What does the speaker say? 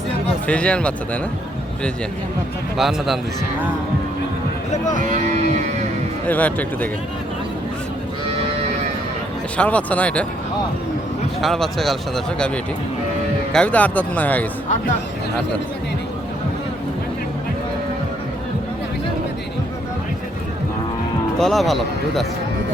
Friesian বাচ্চা, তাই না? ফ্রিজিয়ান 52 দাম দিচ্ছে। এই ভাইটা একটু দেখে, ষাঁড় বাচ্চা না এটা? ষাঁড় বাচ্চা কালেকশন দর্শক। গাভি এটি, গাভি তো 8 দাঁত মনে হয় হয়ে গেছে। 8 দাঁত। তলা ভালো, দুধ আছে।